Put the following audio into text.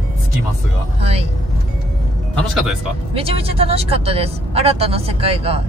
着きますが、はい。楽しかったですか？めちゃめちゃ楽しかったです。新たな世界が。